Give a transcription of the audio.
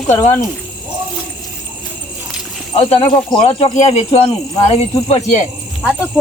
કરવાનું હવે તમે કોઈ ખોળો ચોક યાર વેચવાનું, મારે વેચવું જ પડશે. હા તો.